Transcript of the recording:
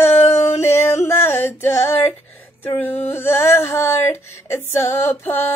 Alone in the dark, through the heart, it's a part.